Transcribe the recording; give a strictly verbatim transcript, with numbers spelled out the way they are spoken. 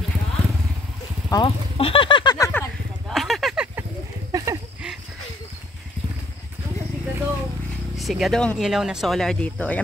Oh. Si Gadong, ilaw na solar dito. Ayan.